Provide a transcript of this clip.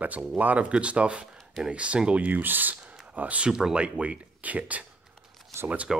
That's a lot of good stuff in a single-use, super lightweight kit. So let's go.